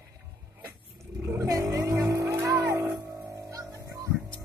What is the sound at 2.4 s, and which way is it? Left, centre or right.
Music, right.